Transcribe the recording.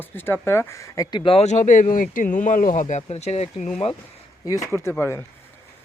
পিসটা আপনারা একটি ব্লাউজ হবে এবং একটি নুমালও হবে, আপনারা চাইলে একটি নুমাল ইউজ করতে পারেন।